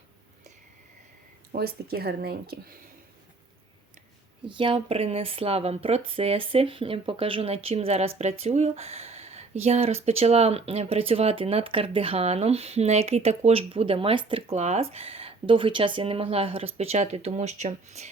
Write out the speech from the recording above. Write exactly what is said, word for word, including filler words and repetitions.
Ось такі гарненькі. Я принесла вам процеси, покажу, над чим зараз працюю. Я розпочала працювати над кардиганом, на який також буде майстер-клас. Довгий час я не могла його розпочати, тому що